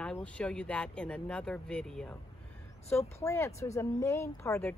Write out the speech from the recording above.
I will show you that in another video. So plants is a main part of their